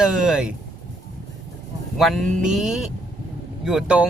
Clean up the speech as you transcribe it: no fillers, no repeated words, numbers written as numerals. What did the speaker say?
เลย วันนี้ อยู่ตรง